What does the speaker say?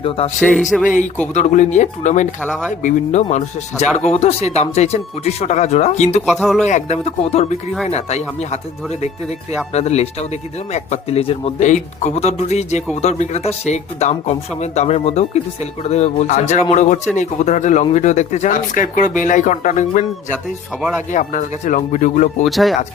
সেই হিসেবে এই কবুতরগুলি নিয়ে টুর্নামেন্ট খেলা হয় বিভিন্ন মানুষের সাথে। যার কবুতর সেই দাম চাইছেন 2500 টাকা জোড়া, কিন্তু কথা হলো একদমই তো কবুতর বিক্রি হয় না, তাই আমি হাতে ধরে দেখতে দেখতে আপনাদের লেজটাও দেখিয়ে দিলাম এক পাত্তি লেজের মধ্যে। এই কবুতর দুটি যে কবুতর বিক্রেতা সে একটু দাম কম সমের দামের মধ্যেও কিন্তু সেল করে দেবে বলছে। আর যারা মনে করছেন এই কবুতর হাটের লং ভিডিও দেখতে চান, সাবস্ক্রাইব করে বেল আইকনটা রাখবেন যাতে সবার আগে আপনাদের কাছে লং ভিডিওগুলো পৌঁছায়। আজকে।